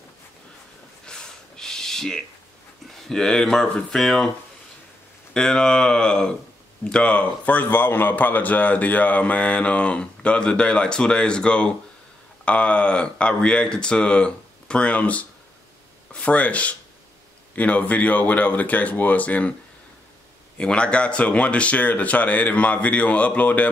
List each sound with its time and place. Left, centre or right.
1.0 s a sound: centre
3.1 s speech: centre
5.3 s a man's voice: centre
20.5 s a man's voice: centre